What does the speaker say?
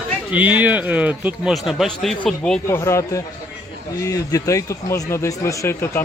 І тут можна, бачите, і футбол пограти, і дітей тут можна десь лишити. Там.